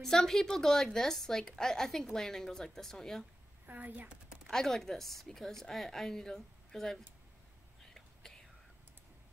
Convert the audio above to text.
Some people go like this. Like, I think Landon goes like this, don't you? Yeah. I go like this because I need to, because I don't care.